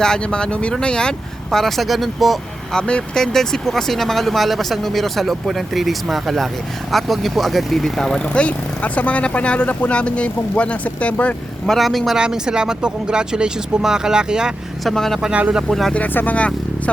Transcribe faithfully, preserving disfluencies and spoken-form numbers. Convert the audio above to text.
Yung mga numero na yan para sa ganun po, ah, may tendency po kasi na mga lumalabas ang numero sa loob po ng three days, mga kalaki. At huwag niyo po agad bibitawan, okay? At sa mga napanalo na po namin ngayon pong buwan ng September, maraming maraming salamat po. Congratulations po, mga kalaki ha, sa mga napanalo na po natin at sa mga sa